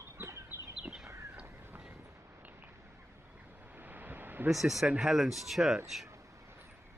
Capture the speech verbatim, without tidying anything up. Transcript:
This is Saint Helen's Church.